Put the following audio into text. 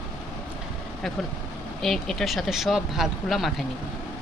এখন এটার সাথে সব ভাতগুলো মাখাই নিব।